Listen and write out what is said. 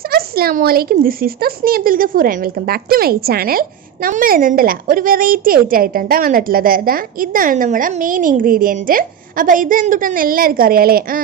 അസ്സലാമു അലൈക്കും, this is Thasni Abdul Gafoor and welcome back to my channel. നമ്മൾ ഇന്നുണ്ടല്ല ഒരു വെറൈറ്റി ആയിട്ടായിട്ടാണ് വന്നിട്ടുള്ളത്. ഇതാണ് നമ്മുടെ മെയിൻ ഇൻഗ്രീഡിയൻറ്റ്. അപ്പോൾ ഇത് എന്തുട്ടെന്ന് എല്ലാവർക്കും അറിയാലേ.